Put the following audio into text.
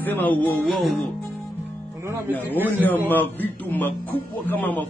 Sema uo uo uo. Unaona Naona mavitu makubwa kama.